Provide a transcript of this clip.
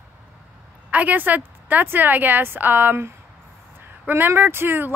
I guess that's it, I guess. Remember to